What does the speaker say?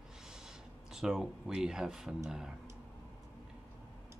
So we have an.